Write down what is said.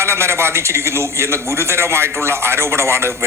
നര ബാധിച്ചിരിക്കുന്നു എന്ന ഗുരുതരമായിട്ടുള്ള ആരോപണമാണ്.